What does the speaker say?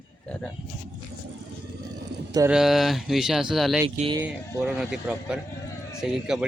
तर विषय असं झाला आहे की पोरं नव्हती प्रॉपर सगळी कबड्डी.